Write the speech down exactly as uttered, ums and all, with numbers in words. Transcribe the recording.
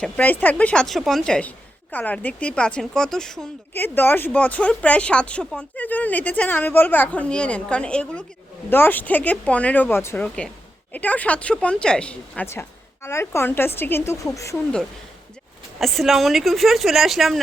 Price থাকবে সাতশো পঞ্চাশ। কালার দেখতেই পাচ্ছেন কত সুন্দর। দশ বছর প্রায় সাতশো পঞ্চাশের জন্য নিতে চান, আমি বলবো এখন নিয়ে নেন, কারণ এগুলো দশ থেকে পনেরো বছর। ওকে, এটাও সাতশো পঞ্চাশ। আচ্ছা, কালার কন্ট্রাস্টটি কিন্তু খুব সুন্দর। আসসালামু আলাইকুম স্যার, চলে আসলাম।